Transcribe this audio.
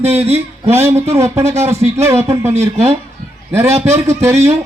தேதி கோயம்புத்தூர் ஒப்பணக்கார ஸ்ட்ரீட்ல ஓபன் பண்ணியிருக்கோம். நிறைய பேருக்கு தெரியும்.